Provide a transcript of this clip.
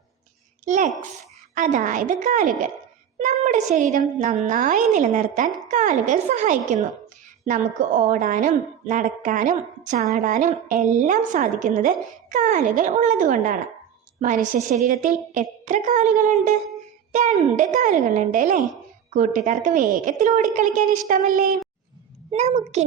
Legs, അതായത് കാലുകൾ. നമ്മുടെ ശരീരം നന്നായി നിലനിർത്താൻ കാലുകൾ സഹായിക്കുന്നു. നമുക്ക് ഓടാനും നടക്കാനും ചാടാനും എല്ലാം സാധിക്കുന്നത് കാലുകൾ ഉള്ളതുകൊണ്ടാണ്. മനുഷ്യ ശരീരത്തിൽ എത്ര കാലുകളുണ്ട്? രണ്ട് കാലുകളുണ്ട് അല്ലേ? കൂട്ടുകാർക്ക് വേഗത്തിൽ ഓടിക്കളിക്കാൻ ഇഷ്ടമല്ലേ? നമുക്കിനി.